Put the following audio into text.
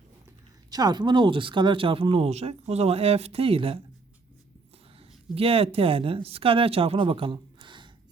Çarpımı ne olacak? Skaler çarpımı ne olacak? O zaman FT ile GT'nin skaler çarpımına bakalım.